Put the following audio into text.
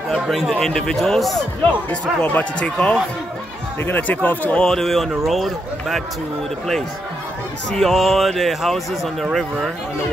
That bring the individuals. These people are about to take off. They're gonna take off to all the way on the road back to the place. You see all the houses on the river, on the